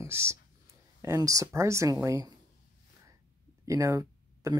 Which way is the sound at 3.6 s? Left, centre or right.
Centre.